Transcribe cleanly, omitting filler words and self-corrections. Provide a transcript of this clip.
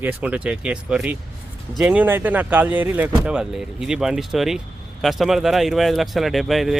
చేసుకుంటే check చేసుకోర్రి. Genuine అయితే నాకు కాల్ చేయరి, లేకుంటే వదిలేరి. ఇది బండి స్టోరీ. కస్టమర్ ధర 25,75,000.